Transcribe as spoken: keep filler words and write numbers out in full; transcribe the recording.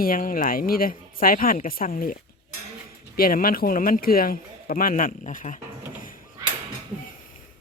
หยังหลายมีแต่สายพานก็สั่งแล้ว เปลี่ยนน้ำมันคงน้ำมันเครื่องประมาณนั้นนะคะ